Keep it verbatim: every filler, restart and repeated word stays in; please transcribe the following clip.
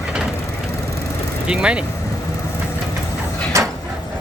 จริงไหมนี่